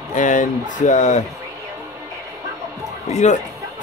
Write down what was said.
And, you know,